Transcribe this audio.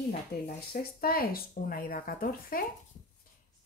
Y la tela es esta, es una Aida 14.